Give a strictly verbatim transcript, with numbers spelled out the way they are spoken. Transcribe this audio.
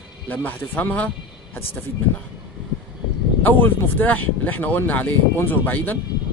لما هتفهمها هتستفيد منها. أول مفتاح اللي إحنا قلنا عليه انظر بعيدا.